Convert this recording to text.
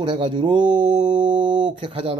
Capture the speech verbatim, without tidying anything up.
해가지고 이렇게 가잖아.